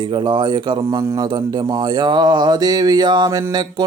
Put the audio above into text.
ായ കർമ്മങ്ങൾ തന്റെ മായാദേവിയാമെന്നെ.